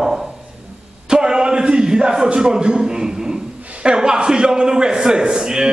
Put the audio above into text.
Turn on the TV, that's what you're going to do. And watch The Young and the Restless.